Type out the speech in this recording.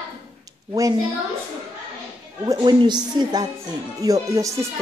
When you see that thing, your sister.